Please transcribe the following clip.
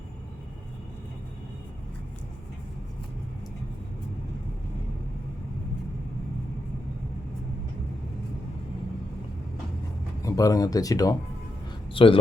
பாருங்கள், தைச்சிட்டோம். ஸோ இதில்.